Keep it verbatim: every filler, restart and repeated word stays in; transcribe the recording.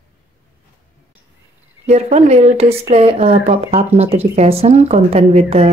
Your phone will display a pop-up notification content with the